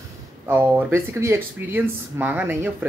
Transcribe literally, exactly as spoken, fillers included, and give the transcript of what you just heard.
और basically experience मांगा नहीं है।